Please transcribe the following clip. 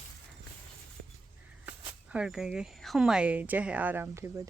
હળગાઈ ગઈ, હમાય જહે આરામથી બધી.